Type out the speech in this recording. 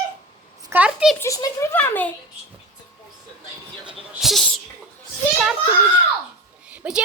W karty? Przecież nagrywamy. Przecież w karty. Będziemy.